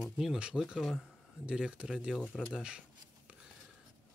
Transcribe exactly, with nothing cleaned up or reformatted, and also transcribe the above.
Вот Нина Шлыкова, директор отдела продаж.